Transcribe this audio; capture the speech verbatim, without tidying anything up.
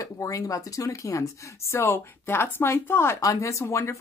Worrying about the tuna cans. So that's my thought on this wonderful